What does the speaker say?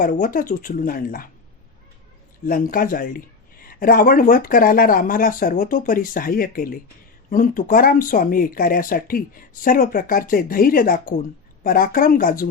पर्वतच उचलून आणला, लंका जाळली. रावण वध करायला रामाला सर्वतोपरी सहाय्य केले. म्हणून तुकाराम स्वामी कार्यासाठी सर्व प्रकारचे धैर्य दाखवून पराक्रम गाजवून.